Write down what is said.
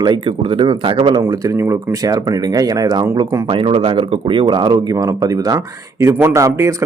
Like கொடுத்துட்டு இந்த தகவலை உங்களுக்கு தெரிஞ்சவங்களுக்கும் ஷேர் பண்ணிடுங்க. ஏன்னா இது அவங்களுக்கும் பயனுள்ளதாக இருக்கக்கூடிய ஒரு ஆரோக்கியமான பதிவு தான். இது போன்ற அப்டேட்ஸ்கள்.